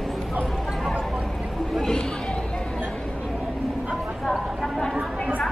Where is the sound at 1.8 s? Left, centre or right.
Centre.